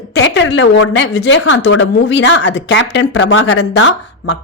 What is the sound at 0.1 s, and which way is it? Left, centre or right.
Speech, left.